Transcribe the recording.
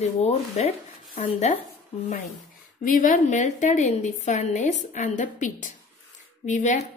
The ore bed and the mine. We were melted in the furnace and the pit. We were